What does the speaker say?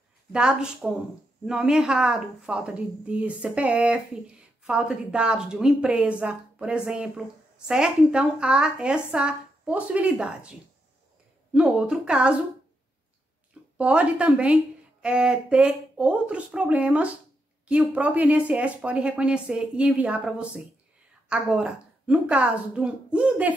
Dados como nome errado, falta de CPF, falta de dados de uma empresa, por exemplo, certo? Então, há essa possibilidade. No outro caso, pode também ter outros problemas que o próprio INSS pode reconhecer e enviar para você. Agora, no caso de um